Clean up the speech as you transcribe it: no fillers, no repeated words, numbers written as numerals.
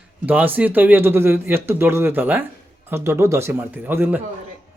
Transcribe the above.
ದೋಸೆ ತವಿ ಎಷ್ಟು ದೊಡ್ಡದೈತಲ್ಲ, ಅಷ್ಟು ದೊಡ್ಡ ದೋಸೆ ಮಾಡ್ತೀವಿ, ಹೌದಿಲ್ಲ? ಹೌದ್ರಿ.